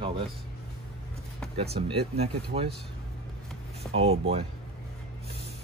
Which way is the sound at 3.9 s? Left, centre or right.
Right.